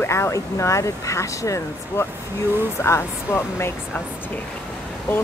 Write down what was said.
Our ignited passions, what fuels us, what makes us tick.